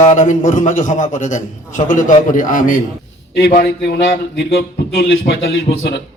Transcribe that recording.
আলামিন মরহুমাকে ক্ষমা করে দেন। সকলে দোয়া করি, আমিন। এই বাড়িতে ওনার দীর্ঘ 40-45 বছর।